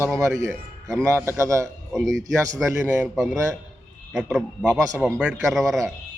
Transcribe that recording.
ಬಾರಿಗೆ ಕರ್ನಾಟಕದ ಒಂದು ಇತಿಹಾಸದಲ್ಲಿನೇ ಏನಪ್ಪ ಅಂದರೆ ಡಾಕ್ಟರ್ ಬಾಬಾ ಸಾಹೇಬ್ ಅಂಬೇಡ್ಕರ್ ಅವರ.